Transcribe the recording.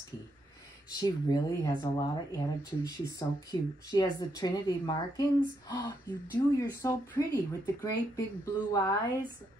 She really has a lot of attitude. She's so cute. She has the Trinity markings. Oh, you do. You're so pretty with the great big blue eyes.